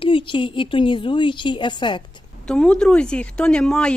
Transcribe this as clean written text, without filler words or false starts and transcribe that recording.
І тонізуючий ефект. Тому, друзі, хто не має